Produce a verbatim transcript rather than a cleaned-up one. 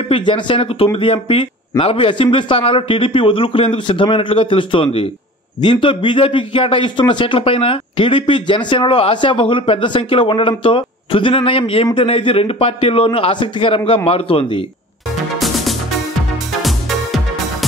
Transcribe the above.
జనసేనకు తొమ్మిది ఎంపీ, నలభై అసెంబ్లీ స్థానాలు టీడీపీ వదులుకునేందుకు సిద్ధమైనట్లుగా తెలుస్తోంది. దీంతో బీజేపీకి కేటాయిస్తున్న సీట్లపైన టీడీపీ జనసేనలో ఆశావహులు పెద్ద సంఖ్యలో ఉండడంతో తుది నిర్ణయం ఏమిటనేది రెండు పార్టీల్లోనూ ఆసక్తికరంగా మారుతోంది.